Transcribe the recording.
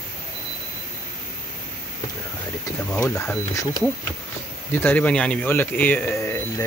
ادي الكتاب اهو اللي حابب يشوفه. دي تقريبا يعني بيقول لك إيه.